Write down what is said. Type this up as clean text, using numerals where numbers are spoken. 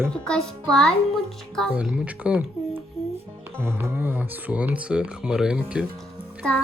Якась пальмочка. Пальмочка. Угу. Ага, сонце, хмаринки. Так.